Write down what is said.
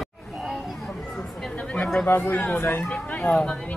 Nagbabago yung kulay. Oo.